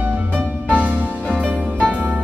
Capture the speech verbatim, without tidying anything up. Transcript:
(no speech)